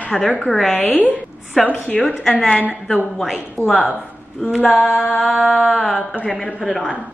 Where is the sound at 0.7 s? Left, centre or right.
Left.